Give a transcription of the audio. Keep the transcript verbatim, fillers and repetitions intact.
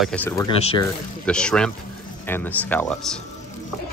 Like I said, we're gonna share the shrimp and the scallops.